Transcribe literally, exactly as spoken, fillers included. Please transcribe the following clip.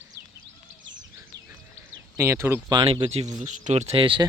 અહીંયા થોડુંક પાણી બધી સ્ટોર થાય છે.